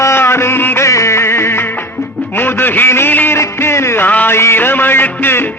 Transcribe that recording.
பாருங்கள். முதுகினில் இருக்கு ஆயிரம் அழுக்கு.